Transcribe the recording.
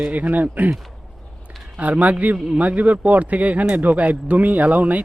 এখানে। আর মাগরিবের পর থেকে এখানে ঢোকা একদমই অ্যালাউ নাই।